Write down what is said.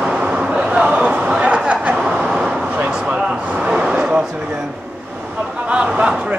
Chain smokers. Starting again. I'm out of battery.